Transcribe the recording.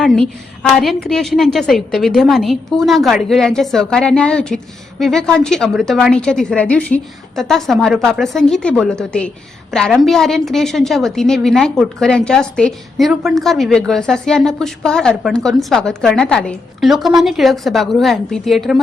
आणि आर्यन क्रिएशन यांच्या संयुक्त विद्यमाने पूना गाडगीळ यांच्या सहकार्याने आयोजित विवेकांची अमृतवाणीच्या तिसऱ्या दिवशी तथा समारोपाप्रसंगी ते बोलत होते. प्रारंभी आर्यन क्रिएशनच्या वतीने विनायक ओटकर यांच्या हस्ते निरूपणकार विवेक गळसासे यांना पुष्पहार अर्पण करून स्वागत करण्यात आले. लोकमान्य टिळक सभागृह, एमपी थिएटर.